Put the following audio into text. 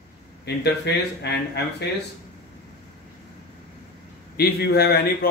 Interphase and M phase. If you have any problem,